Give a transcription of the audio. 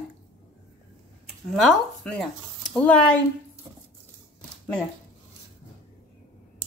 Мынау, міне, лайм. Міне.